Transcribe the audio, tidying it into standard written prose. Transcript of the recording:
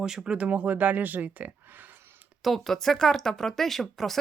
Щоб люди могли далі жити. Тобто це карта про те, щоб про все.